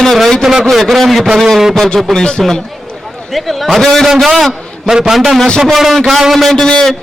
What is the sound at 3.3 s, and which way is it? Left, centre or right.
A man's voice, centre.